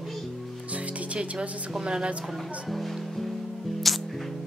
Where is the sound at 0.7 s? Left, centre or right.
Right.